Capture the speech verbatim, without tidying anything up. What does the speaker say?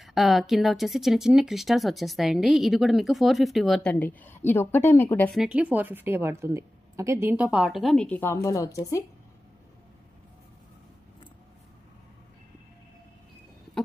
కింద వచ్చేసి చిన్న చిన్న క్రిస్టల్స్ వచ్చేస్తాయండి. ఇది కూడా మీకు four fifty worth అండి. ఇది ఒక్కటే మీకు definitely four fifty పడుతుంది. ఓకే, దీంతో పాటుగా మీకు ఈ కాంబోలో వచ్చేసి.